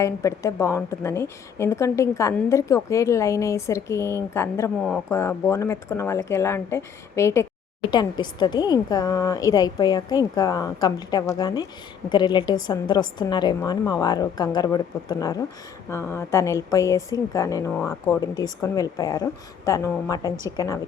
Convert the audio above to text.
Line పెడితే బాగుంటుందని. ఎందుకంటే ఇంకా అందరికీ ఒకే లైన్ అయ్యేసరికి ఇంకా అందరము ఒక బోనం ఎత్తుకున్న వాళ్ళకి ఎలా అంటే వెయిట్ వెయిట్ అనిపిస్తుంది. ఇంకా ఇది అయిపోయాక ఇంకా కంప్లీట్ అవ్వగానే ఇంకా రిలేటివ్స్ అందరు వస్తున్నారేమో అని మా వారు కంగారు పడిపోతున్నారు. తను వెళ్ళిపోయేసి ఇంకా నేను ఆ కోడిని తీసుకొని వెళ్ళిపోయారు. తను మటన్ చికెన్ అవి.